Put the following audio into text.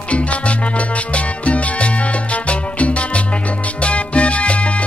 (no speech)